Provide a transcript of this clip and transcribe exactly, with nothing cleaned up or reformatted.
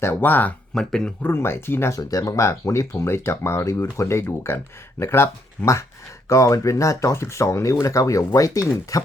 แต่ว่ามันเป็นรุ่นใหม่ที่น่าสนใจมากๆ วันนี้ผมเลยจับมารีวิวทุกคนได้ดูกันนะครับ มา ก็มันเป็นหน้าจอ สิบสอง นิ้วนะครับเดี๋ยว Writing.